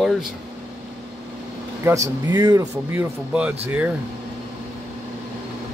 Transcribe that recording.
Got some beautiful, beautiful buds here.